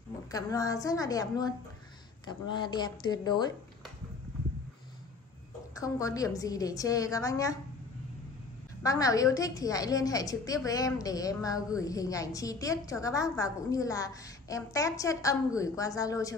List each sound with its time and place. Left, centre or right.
0.3 s a woman's voice: centre
5.8 s a woman's voice: centre
8.8 s a woman's voice: centre